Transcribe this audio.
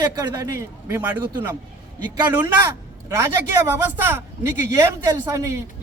ఎక్కడిదని మేము అడుగుతున్నాం. ఇక్కడున్న రాజకీయ వ్యవస్థ నీకు ఏం తెలుసని.